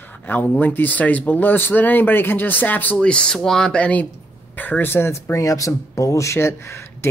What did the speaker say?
I'll link these studies below so that anybody can just absolutely swamp any person that's bringing up some bullshit.